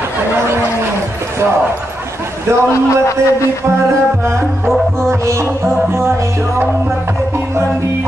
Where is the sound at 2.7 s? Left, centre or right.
Left.